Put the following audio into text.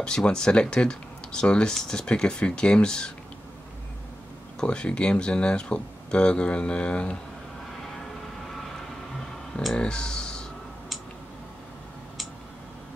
Apps you want selected. So let's just pick a few games. Put a few games in there. Let's put Burger in there. This.